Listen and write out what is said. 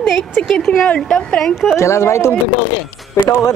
देख चुकी थी मैं, उल्टा प्रैंक हो। कैलाश भाई तुम पिटोगे, पिटोगे।